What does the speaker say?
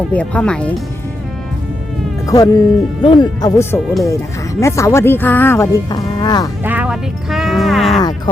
เปียบผ้าไหม คนรุ่นอาวุโสเลยนะคะ แม่สาวสวัสดีค่ะสวัสดีค่ะ จ้าสวัสดีค่ะ ข